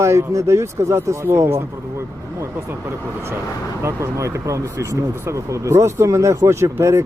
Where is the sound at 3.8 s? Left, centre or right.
Right.